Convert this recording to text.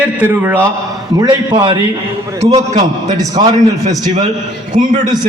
திருவிழா, முளைப்பாரி, துவக்கம், that is carnival festival, Kumbidu.